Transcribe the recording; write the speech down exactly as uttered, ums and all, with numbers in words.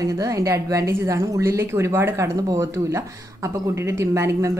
അതിന്റെ അഡ്വാൻറ്റേജ് ഇതാണ്, ഉള്ളിലേക്ക് ഒരുപാട് കടന്നു പോകത്തുമില്ല. അപ്പോൾ കുട്ടിയുടെ ടിംപാനിക് മെമ്പർ.